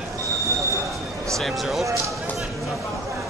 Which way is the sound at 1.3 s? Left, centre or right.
Centre.